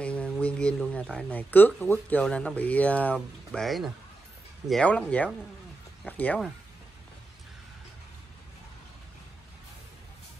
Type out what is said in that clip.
Nguyên zin luôn nha, tại này cước nó quất vô nên nó bị bể nè, dẻo lắm, dẻo, rất dẻo nè.